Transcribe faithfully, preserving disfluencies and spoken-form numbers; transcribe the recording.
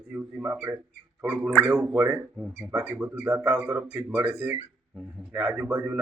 હજી સુધીમાં આપણે થોડું ઘણું લેવું પડે, બાકી બધું દાતાઓ તરફથી જ મળે છે ને આજુબાજુના.